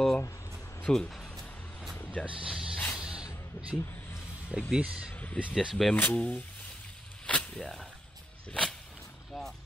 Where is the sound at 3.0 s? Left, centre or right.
Centre.